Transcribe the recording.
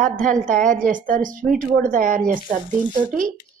పదార్థాలు తయారు చేస్తారు. స్వీట్ కూడా తయారు చేస్తారు దీంతో.